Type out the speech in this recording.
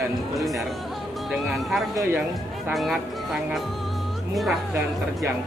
Dan kuliner dengan harga yang sangat-sangat murah dan terjangkau.